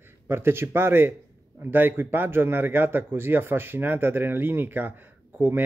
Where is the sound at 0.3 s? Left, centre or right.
Right.